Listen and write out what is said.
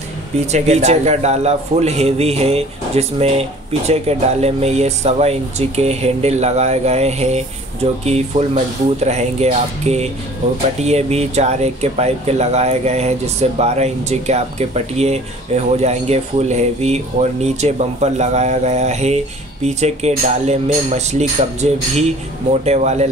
पीछे का डाला फुल हेवी है, जिसमें पीछे के डाले में ये 1.25 इंची के हैंडल लगाए गए हैं जो कि फुल मजबूत रहेंगे आपके। और पटिए भी 4-1 के पाइप के लगाए गए हैं, जिससे 12 इंची के आपके पटिए हो जाएंगे फुल हेवी। और नीचे बम्पर लगाया गया है। पीछे के डाले में मछली कब्जे भी मोटे वाले।